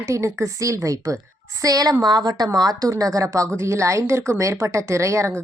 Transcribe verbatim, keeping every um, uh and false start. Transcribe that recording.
கேண்டீனுக்கு seal வைப்பு. சேலம் மாவட்டம் ஆத்தூர் நகர பகுதியில் ஐந்திற்கும் மேற்பட்ட திரையரங்கு.